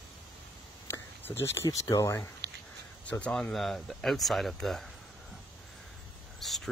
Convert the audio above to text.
So it just keeps going. So it's on the outside of the street.